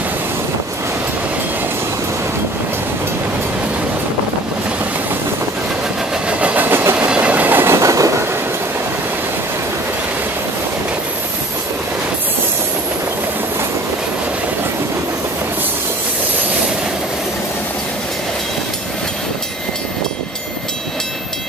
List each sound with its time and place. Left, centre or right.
6.2 s train: right
7.0 s train: centre
7.8 s train: right